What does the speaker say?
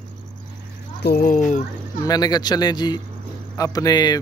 तो मैंने कहा चलें जी अपने।